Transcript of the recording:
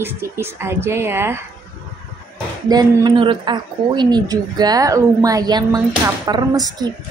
Tipis-tipis aja ya. Dan menurut aku ini juga lumayan mengcover meskipun.